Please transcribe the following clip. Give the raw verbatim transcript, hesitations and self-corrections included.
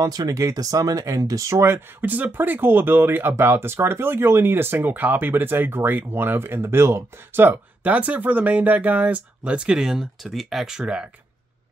Monster, negate the summon, and destroy it, which is a pretty cool ability about this card. I feel like you only need a single copy, but it's a great one of in the build. So that's it for the main deck, guys. Let's get into the extra deck.